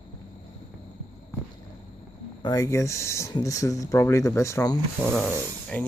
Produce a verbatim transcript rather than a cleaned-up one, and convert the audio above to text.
I guess this is probably the best ROM for uh, any.